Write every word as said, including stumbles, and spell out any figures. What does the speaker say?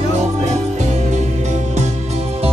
Yo pensé.